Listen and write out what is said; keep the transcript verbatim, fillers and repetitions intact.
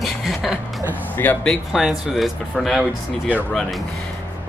We got big plans for this, but for now we just need to get it running.